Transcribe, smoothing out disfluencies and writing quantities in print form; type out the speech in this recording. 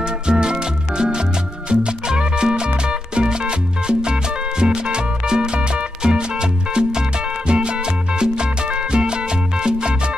(no speech)